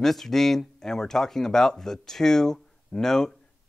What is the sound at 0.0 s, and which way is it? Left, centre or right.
Speech, centre.